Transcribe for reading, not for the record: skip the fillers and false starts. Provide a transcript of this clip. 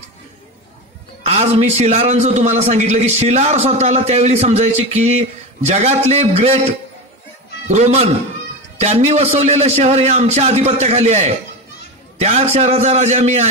आज मी शिलारांचं तुम्हाला सांगितलं की शिलार स्वतःला त्यावेळी समजायचे की जगातले ग्रेट रोमन, त्यांनी वसवलेलं शहर हे आमच्या आधिपत्याखाली आहे, त्या शहराचा राजा मी आहे.